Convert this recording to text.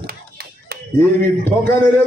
ఏమి ఢోకానే లేదు.